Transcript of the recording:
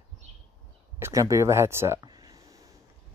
It's going to be with a headset.